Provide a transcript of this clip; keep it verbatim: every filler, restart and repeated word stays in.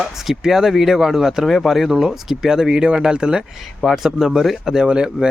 Skip ചെയ്യാതെ video കാണുക, അത്രമേ പറയുന്നുള്ളൂ. സ്കിപ്പ് ചെയ്യാതെ വീഡിയോ കണ്ടാൽ തന്നെ വാട്സപ്പ് നമ്പർ അതേപോലെ.